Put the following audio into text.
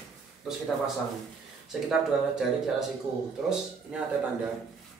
Terus kita pasang sekitar 2 jari di atas siku. Terus ini ada tanda.